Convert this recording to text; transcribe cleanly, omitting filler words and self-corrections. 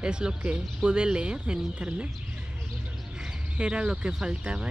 Es lo que pude leer en internet. Era lo que faltaba.